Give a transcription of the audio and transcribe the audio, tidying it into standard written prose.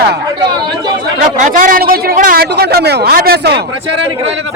ఇప్పుడు ప్రచారానికి వచ్చిన కూడా అడ్డుకుంటాం మేము, ఆపేస్తాం. ప్రచారానికి రాలేదు.